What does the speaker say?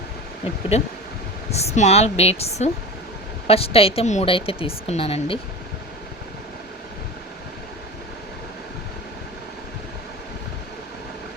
ఇప్పుడు small beads first అయితే 3 అయితే తీసుకున్నానండి.